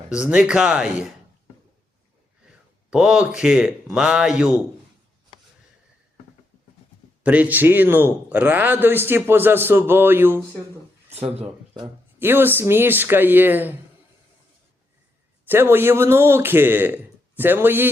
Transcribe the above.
Зникає. Поки маю причину радості поза собою, Все добре, так? і усмішка є. Це мої внуки, це мої.